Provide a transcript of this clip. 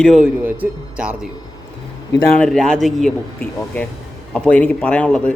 20 രൂപ വെച്ച് ചാർജ് ചെയ്തു. ഇതാണ് രാജകീയ ഭുക്തി. ഓക്കെ, അപ്പോൾ എനിക്ക് പറയാനുള്ളത്,